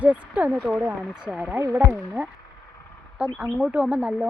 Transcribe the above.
Just ഒന്ന് തോട് കാണിച്ചു തരാം ഇവിടെ നിന്ന്. അപ്പം അങ്ങോട്ട് പോകുമ്പോൾ നല്ല.